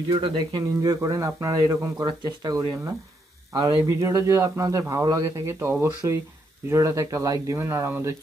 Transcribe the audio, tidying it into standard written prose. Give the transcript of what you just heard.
ভিডিওটা দেখেন, এনজয় করেন, আপনারা এরকম করার চেষ্টা করিয়েন না। আর এই ভিডিওটা যদি আপনাদের ভালো লাগে থাকে তো অবশ্যই ভিডিওটাতে একটা লাইক দিবেন, আর আমাদের।